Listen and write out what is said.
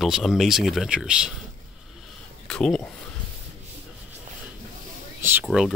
Amazing Adventures. Cool. Squirrel Girl.